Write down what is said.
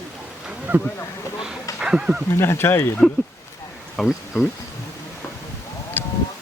ไม่น่าใช่อ่ะดู เอางี้เอางี้